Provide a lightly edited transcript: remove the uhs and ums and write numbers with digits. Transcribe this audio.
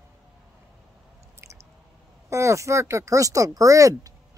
Oh, fuck, a crystal grid.